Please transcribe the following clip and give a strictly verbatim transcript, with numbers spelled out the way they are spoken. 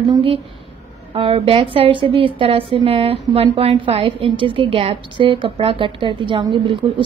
दूंगी और back side से भी इस तरह से मैं one point five inches के गैप से कपड़ा कट करती जाऊंगी, बिल्कुल उस।